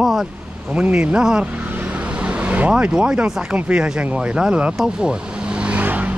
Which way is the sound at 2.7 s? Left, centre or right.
Centre.